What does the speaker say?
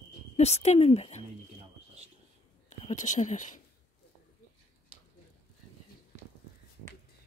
نفس الثمن بعد 14,000.